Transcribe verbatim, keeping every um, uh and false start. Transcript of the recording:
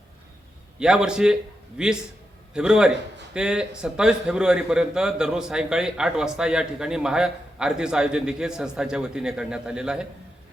यावर्षी वीस फेब्रुवारी ते सत्तावीस फेब्रुवारीपर्यंत दररोज सायंकाळी आठ वाजता या ठिकाणी महाआरतीचं आयोजन देखील संस्थांच्या वतीने करण्यात आलेलं आहे.